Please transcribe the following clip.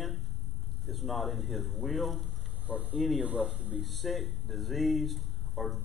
It's not in His will for any of us to be sick, diseased, or